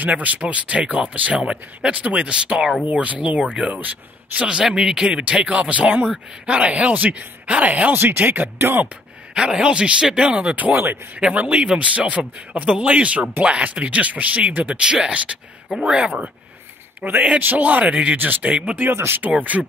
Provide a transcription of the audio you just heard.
Never supposed to take off his helmet. That's the way the Star Wars lore goes. So does that mean he can't even take off his armor? How the hell's he take a dump? How the hell's he sit down on the toilet and relieve himself of the laser blast that he just received in the chest? Or wherever. Or the enchilada that he just ate with the other stormtrooper.